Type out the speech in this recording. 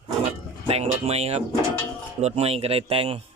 มาแต่งรถใหม่ครับ รถใหม่ก็ได้แต่ง